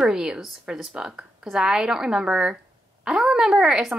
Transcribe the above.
Reviews for this book, because I don't remember if someone